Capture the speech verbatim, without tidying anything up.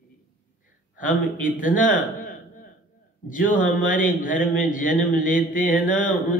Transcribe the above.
हम इतना जो हमारे घर में जन्म लेते हैं ना, उन।